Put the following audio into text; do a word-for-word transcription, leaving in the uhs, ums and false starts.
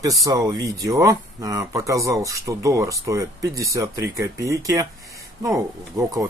Писал видео, показал, что доллар стоит пятьдесят три копейки, ну, около.